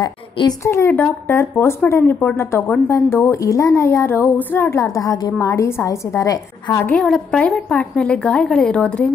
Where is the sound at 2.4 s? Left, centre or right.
Left.